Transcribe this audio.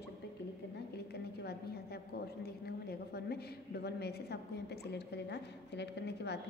Option पे click करना है। क्लिक करने के बाद में यहाँ से आपको ऑप्शन देखने को मिलेगा फ़ोन में डबल मैसेज, आपको यहाँ पे सिलेक्ट कर लेना। सिलेक्ट करने के बाद।